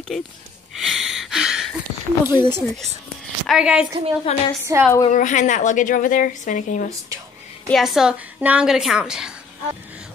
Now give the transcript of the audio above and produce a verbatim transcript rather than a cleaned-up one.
Hopefully this works. Alright guys, Camila found us. So we were behind that luggage over there. Savannah, can you must? Yeah, so now I'm gonna count.